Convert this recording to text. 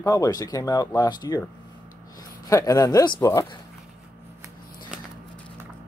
Published. It came out last year. Okay, and then this book.